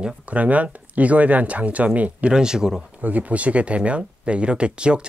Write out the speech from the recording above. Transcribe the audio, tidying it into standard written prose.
그러면 이거에 대한 장점이 이런 식으로 여기 보시게 되면 이렇게 기역자.